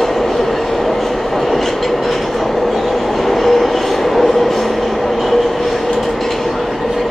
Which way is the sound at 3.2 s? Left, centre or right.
Centre.